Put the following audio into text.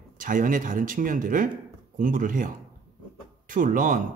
자연의 다른 측면들을 공부를 해요. To learn.